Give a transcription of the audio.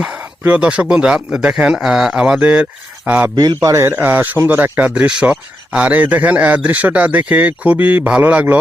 প্রিয় দর্শক বন্ধুরা, দেখেন আমাদের বিল পাড়ের সুন্দর একটা দৃশ্য। আর এই দেখেন দৃশ্যটা দেখে খুবই ভালো লাগলো।